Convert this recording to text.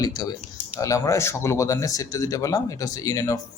লিখতে হবে। তাহলে আমরা সকল উপাদানের সেটটা যেটা পেলাম, এটা হচ্ছে ইউনিয়ন অফ।